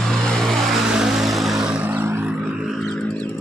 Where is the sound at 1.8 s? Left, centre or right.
Right.